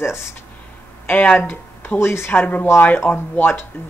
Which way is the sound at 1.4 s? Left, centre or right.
Left.